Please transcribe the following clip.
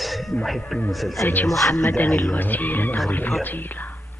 محبي آت مسلسلات محمدا إذاعية الوسيلة مغربية. والفضيلة.